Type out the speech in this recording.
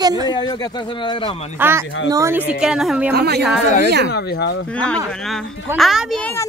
Ya vio que está haciendo la grama. Ni no, ni siquiera nos habíamos fijado. No, yo no. Ah, bien.